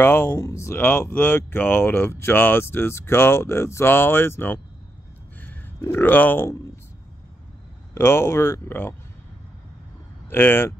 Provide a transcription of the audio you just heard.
Drones of the Code of Justice Code that's always known. Drones overgrown. And